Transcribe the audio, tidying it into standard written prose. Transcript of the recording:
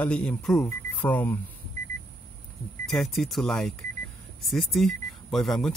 Improve from 30 to like 60. But if I'm going